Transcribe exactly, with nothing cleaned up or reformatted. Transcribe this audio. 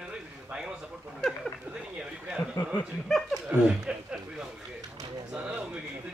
இதுக்கு பயங்கரமா சப்போர்ட் பண்ணுவீங்க அப்படின்றத நீங்க வெளிப்படையா அனுபவிச்சிருக்கீங்க. புரியுதா உங்களுக்கு? So, அதனால உங்களுக்கு இது.